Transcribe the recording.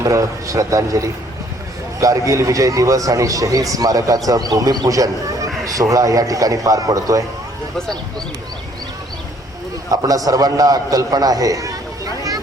श्रद्धांजली. कारगिल विजय दिवस आणि शहीद स्मारकाचं भूमिपूजन सोहळा या ठिकाणी पार पडतोय. आपणा सर्वांना कल्पना आहे.